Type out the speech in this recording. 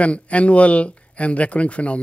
An annual and recurring phenomenon.